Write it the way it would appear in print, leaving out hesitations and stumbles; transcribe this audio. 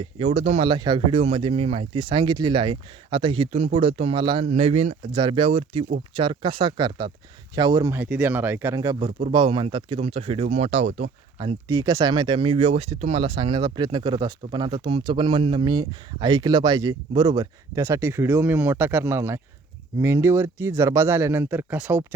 एवढं तुम्हाला ह्या व्हिडिओमध्ये मी माहिती सांगितलेली आहे. आता इथून पुढं तुम्हाला नवीन जरब्यावरती उपचार कसा करतात ह्यावर माहिती देणार आहे. कारण का भरपूर भाऊ म्हणतात की तुमचा व्हिडिओ मोठा होतो आणि ती कसं आहे माहिती आहे, मी व्यवस्थित तुम्हाला सांगण्याचा प्रयत्न करत असतो, पण आता तुमचं पण म्हणणं मी ऐकलं पाहिजे, बरोबर. त्यासाठी व्हिडिओ मी मोठा करणार नाही. मेंढीवरती जरबा झाल्यानंतर कसा उपचार.